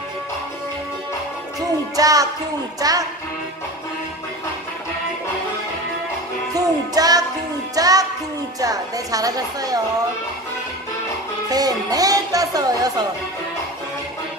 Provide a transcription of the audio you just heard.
쿵짝 쿵짝 쿵짝 쿵짝 쿵짝. 네, 잘하셨어요. 셋, 넷, 다섯, 여섯.